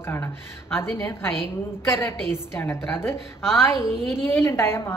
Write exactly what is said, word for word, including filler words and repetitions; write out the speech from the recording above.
കാണാം. അതിന് ഭയങ്കര ടേസ്റ്റാണ് അത്ര. അത് ആ ഏരിയയിലുണ്ടായാൽ.